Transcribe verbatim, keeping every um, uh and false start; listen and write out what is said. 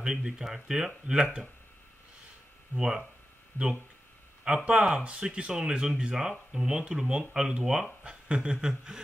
Avec des caractères latins. Voilà. Donc, à part ceux qui sont dans les zones bizarres, normalement tout le monde a le droit.